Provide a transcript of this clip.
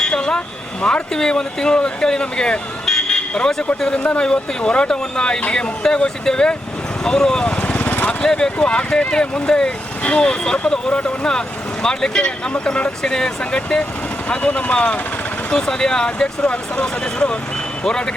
ಅಲ್ಲ, ಮಾಡ್ತೀವಿ ಒಂದು ತಿಂಗಳು ಅಂತೇಳಿ ನಮಗೆ ಭರವಸೆ ಕೊಟ್ಟಿದ್ದರಿಂದ ನಾವು ಇವತ್ತು ಈ ಹೋರಾಟವನ್ನು ಇಲ್ಲಿಗೆ ಮುಕ್ತಾಯಗೊಳಿಸಿದ್ದೇವೆ. ಅವರು ಹಾಕಲೇಬೇಕು, ಹಾಕದೇ ಇದ್ದರೆ ಮುಂದೆ ಇನ್ನೂ ಸ್ವರೂಪದ ಹೋರಾಟವನ್ನು ಮಾಡಲಿಕ್ಕೆ ನಮ್ಮ ಕರ್ನಾಟಕ ಸೇನೆ ಸಂಘಟನೆ ಹಾಗೂ ನಮ್ಮ ಉರ್ದು ಶಾಲೆಯ ಅಧ್ಯಕ್ಷರು ಹಾಗೂ ಸರ್ವ ಸದಸ್ಯರು ಹೋರಾಟಕ್ಕೆ.